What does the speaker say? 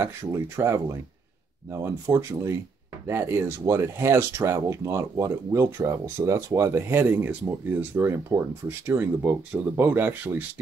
Actually traveling. Now, unfortunately, that is what it has traveled, not what it will travel. So that's why the heading is very important for steering the boat. So the boat actually